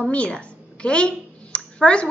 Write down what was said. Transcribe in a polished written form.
Comidas, okay? First.